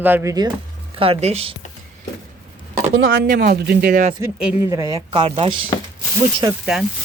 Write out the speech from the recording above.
Var biliyor. Kardeş. Bunu annem aldı dün delevası gün 50 liraya kardeş. Bu çöpten.